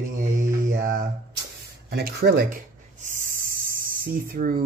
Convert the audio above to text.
A an acrylic see-through.